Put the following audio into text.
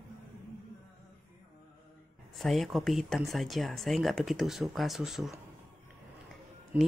Saya kopi hitam saja, saya nggak begitu suka susu. Ini.